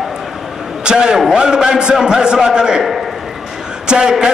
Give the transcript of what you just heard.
चाहे world bank से हम फैसला करें, चाहे।